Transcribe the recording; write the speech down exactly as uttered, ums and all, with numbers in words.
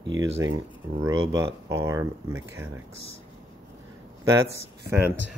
Using robot arm mechanics. That's fantastic.